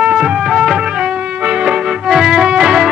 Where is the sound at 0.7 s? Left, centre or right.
Centre.